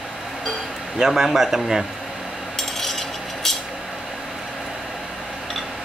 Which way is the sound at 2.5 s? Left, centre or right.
Centre.